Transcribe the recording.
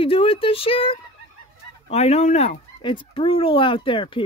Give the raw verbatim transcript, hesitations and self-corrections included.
Do it this year? I don't know. It's brutal out there, people.